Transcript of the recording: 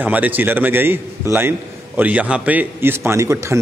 हमारे चिलर में गई लाइन और यहाँ पे इस पानी को ठंडा।